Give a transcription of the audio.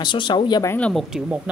Số 6 giá bán là 1.150.000.